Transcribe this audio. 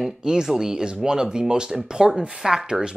Easily is one of the most important factors.